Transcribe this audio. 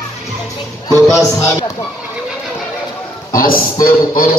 Tupas Pastor.